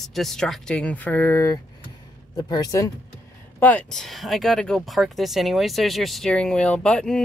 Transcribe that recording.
Distracting for the person. But I gotta go park this anyways. There's your steering wheel button.